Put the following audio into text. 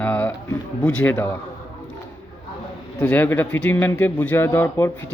বুঝিয়ে দেওয়া। তো যাই হোক, এটা ফিটিং ম্যানকে বুঝিয়ে দেওয়ার পর।